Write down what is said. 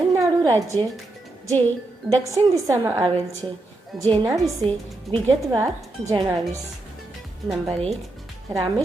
તમિલનાડુ રાજ્ય જે દક્ષિણ દિશામાં આવેલ છે, જેના વિશે વિગતવાર જણાવીશ. નંબર 1.